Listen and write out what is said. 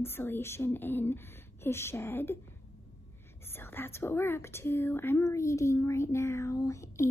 Insulation in his shed. So that's what we're up to. I'm reading right now.